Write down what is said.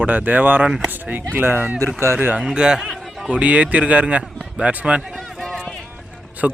தேவாரன் ஸ்ட்ரைக்கில் வந்திருக்காரு. அங்கே கொடி ஏற்றிருக்காருங்க பேட்ஸ்மேன். ஸோ.